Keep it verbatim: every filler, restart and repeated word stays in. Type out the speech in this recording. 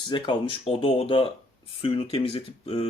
Size kalmış. Oda oda suyunu temizletip e,